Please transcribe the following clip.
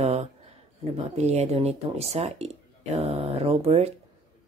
Ano ba apelyido nitong isa? Robert.